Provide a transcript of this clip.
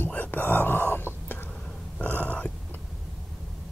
With.